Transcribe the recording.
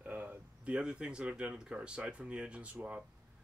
The other things that I've done to the car, aside from the engine swap,